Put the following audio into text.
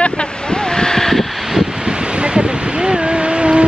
Look at the view.